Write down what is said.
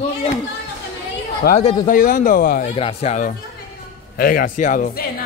Va, que te está ayudando, va, desgraciado. Desgraciado.